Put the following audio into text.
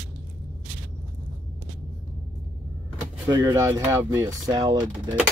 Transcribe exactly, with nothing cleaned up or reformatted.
Figured I'd have me a salad today.